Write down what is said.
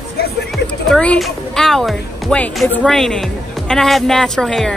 3 hour wait. It's raining and I have natural hair.